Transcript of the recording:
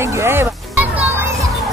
Thank you है।